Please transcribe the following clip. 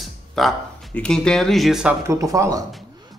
tá? E quem tem LG sabe o que eu tô falando.